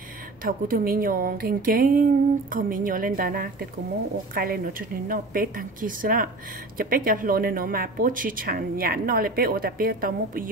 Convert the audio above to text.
Thaum kuv tug miv nyuas nkeeg nkeeg qaug miv nyuas le ntawd na, tes kuv muab ua qai le nuav rua nwg noj peb taag kig xwb na. Cov peb cov hluas nwg nuav mas puab tsi tshaam nyam noj le peb ua tas peb tau muab.